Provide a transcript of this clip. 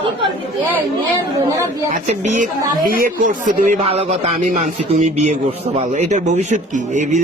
আচ্ছা, বিয়ে বিয়ে করছো তুমি, ভালো কথা, আমি মানছি তুমি বিয়ে করছো ভালো, এটার ভবিষ্যৎ কি? এই?